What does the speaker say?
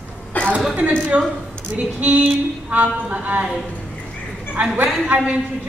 I'm looking at you with a keen half of my eye. And when I'm introduced